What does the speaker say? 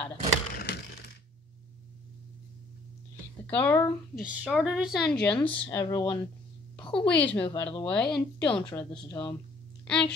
The car just started its engines. Everyone, please move out of the way and don't try this at home.